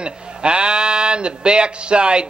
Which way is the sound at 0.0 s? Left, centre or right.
Right.